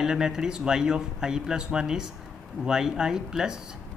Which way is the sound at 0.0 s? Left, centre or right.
Centre.